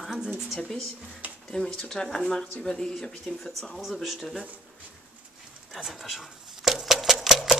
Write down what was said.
Wahnsinnsteppich, der mich total anmacht. Überlege ich, ob ich den für zu Hause bestelle. Da sind wir schon.